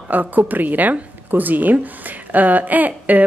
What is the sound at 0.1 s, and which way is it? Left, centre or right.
Speech, right.